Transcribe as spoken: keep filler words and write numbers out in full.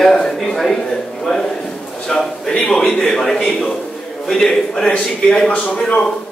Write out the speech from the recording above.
¿La sentís ahí? Igual. O sea, venimos, viste, parejito. Viste, van a decir que hay más o menos.